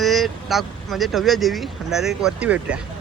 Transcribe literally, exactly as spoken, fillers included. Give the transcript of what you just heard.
टाक म्हणजे ठेवूया देवी आणि डायरेक्ट वरती भेटूया.